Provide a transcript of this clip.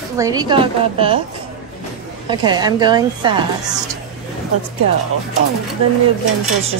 Lady Gaga book. Okay, I'm going fast. Let's go. Oh, the new bins was just